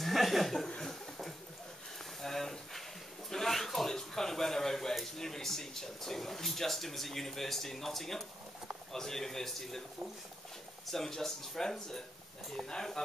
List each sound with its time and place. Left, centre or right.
0.0 s chuckle: centre
0.8 s a sound: centre
2.2 s speech: centre
10.9 s speech: centre